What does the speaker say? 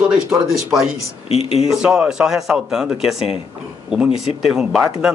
Toda a história desse país. E só ressaltando que assim, o município teve um baque danado.